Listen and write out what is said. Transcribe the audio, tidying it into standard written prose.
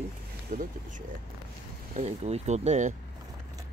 It's good under the chair. I think he's good there.